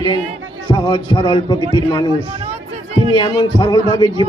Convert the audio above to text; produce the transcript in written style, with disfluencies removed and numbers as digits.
সহজ সরল প্রকৃতির মানুষ। তিনি এমন সরলভাবে জীবন।